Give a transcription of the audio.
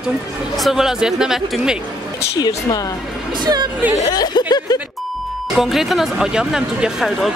Szóval azért nem ettünk még. Mit sírsz már? Semmi. Konkrétan az agyam nem tudja feldolgozni.